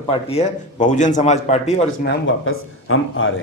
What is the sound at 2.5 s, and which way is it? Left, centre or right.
Speech, left.